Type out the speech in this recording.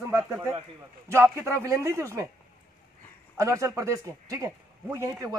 हम बात करते हैं, जो आपकी तरफ विलेन नहीं थी उसमें अरुणाचल प्रदेश के, ठीक है, वो यहीं पे हुआ।